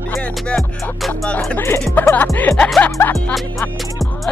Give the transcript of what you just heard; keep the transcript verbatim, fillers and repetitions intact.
Dian, Mbak. Vespa ganti.